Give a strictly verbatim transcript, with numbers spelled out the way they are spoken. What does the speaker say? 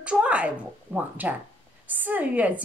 Drive 网站。四月。